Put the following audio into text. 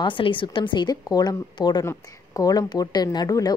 வாசலை சுத்தம் செய்து கோலம் போடணும். கோலம் போட்டு நடுவில்.